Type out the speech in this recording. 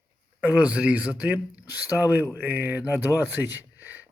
Розрізати. Вставив на 20.